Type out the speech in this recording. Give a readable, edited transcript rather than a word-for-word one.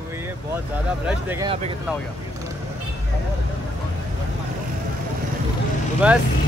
हुई है बहुत ज़्यादा। रश देखें यहाँ पे कितना हो गया। तो बस।